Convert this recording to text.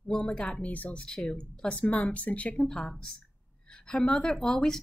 Wilma got measles too, plus mumps and chickenpox. Her mother always